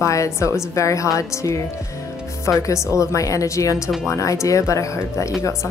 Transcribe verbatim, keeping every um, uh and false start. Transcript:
So it was very hard to focus all of my energy onto one idea, but I hope that you got something.